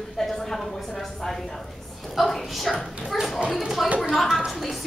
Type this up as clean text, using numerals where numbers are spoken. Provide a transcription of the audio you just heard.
that doesn't have a voice in our society nowadays? Okay, sure. First of all, we would tell you we're not actually